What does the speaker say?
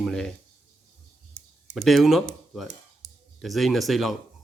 မလဲမတည့်ဘူးနော်သူကတစ်စိတ်နှစ်စိတ်လောက်။